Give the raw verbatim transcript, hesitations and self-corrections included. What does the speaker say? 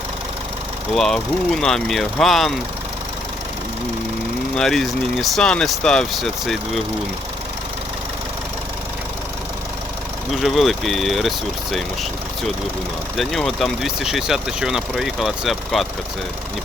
Лагуна, Меган. М, На різні Нісани стався цей двигун. Дуже великий ресурс цієї машини, цього двигуна. Для нього там двісті шістдесят, те, що вона проїхала, це обкатка, це ні.